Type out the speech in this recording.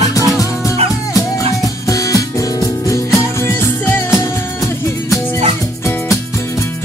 Every step you take.